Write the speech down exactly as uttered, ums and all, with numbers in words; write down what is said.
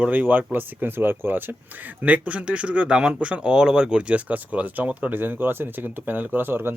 Work plus sequence work করা আছে। নেক portion থেকে শুরু করে দামান portion all over gorgeous কাজ করা আছে, চমৎকার ডিজাইন করা আছে। নিচে কিন্তু প্যানেল করা আছে, অর্গান।